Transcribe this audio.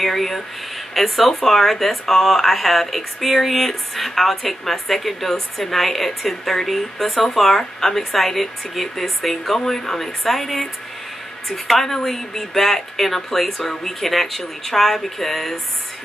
Area. And so far, that's all I have experienced. I'll take my second dose tonight at 10:30. But so far, I'm excited to get this thing going. I'm excited to finally be back in a place where we can actually try, because